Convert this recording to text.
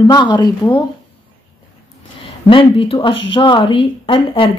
المغرب منبت أشجار الأرغان.